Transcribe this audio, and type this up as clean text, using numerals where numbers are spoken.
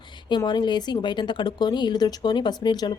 ఇంక మార్నింగ్ లేసి ఇంక బయటంతా కడుక్కొని, ఇల్లు తుడుచుకొని, పసుపు నీళ్ళు చల్లుకొని.